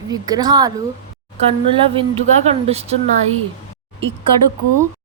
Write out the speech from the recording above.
విగ్రహాలు కన్నుల విందుగా కనిపిస్తున్నాయి. ఇక్కడకు.